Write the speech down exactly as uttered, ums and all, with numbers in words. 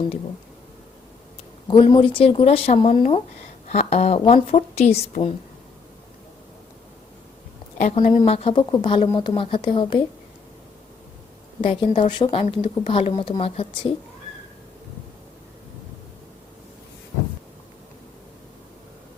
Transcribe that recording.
দিব। গোলমরিচের গুঁড়া সামান্য one four spoon. এখন আমি মাখাবো, খুব ভালো মতো মাখাতে হবে। দেখেন দর্শক, আমি কিন্তু খুব ভালো মতো মাখাচ্ছি।